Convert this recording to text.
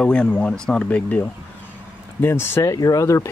In one, it's not a big deal. Then set your other